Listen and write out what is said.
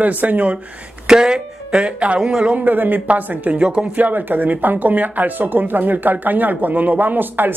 Del Señor, que aún el hombre de mi paz en quien yo confiaba, el que de mi pan comía, alzó contra mí el calcañal. Cuando nos vamos al